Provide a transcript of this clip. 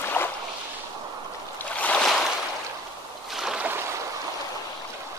(no speech)